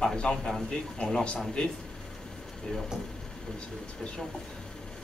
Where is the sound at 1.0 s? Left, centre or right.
Left.